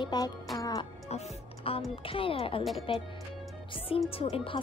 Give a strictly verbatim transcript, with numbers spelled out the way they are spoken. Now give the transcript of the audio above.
Bag are um, kind of a little bit seem too impossible.